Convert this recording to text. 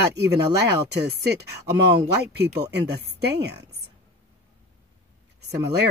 Even allowed to sit among white people in the stands. Similarly,